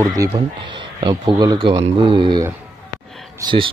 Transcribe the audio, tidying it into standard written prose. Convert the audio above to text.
தீபன், புகழுக்கு வந்து.